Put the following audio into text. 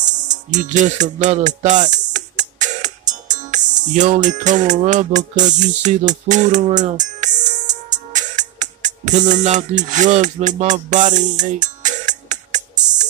You just another thought. You only come around because you see the food around. Peeling out these drugs make my body ache.